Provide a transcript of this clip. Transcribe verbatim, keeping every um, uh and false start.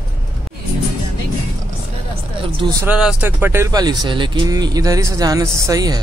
और दूसरा रास्ता एक पटेल पाली से है, लेकिन इधर ही से जाने से सही है।